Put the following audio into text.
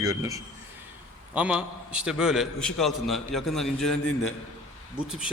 Görünür. Ama işte böyle ışık altında yakından incelendiğinde bu tip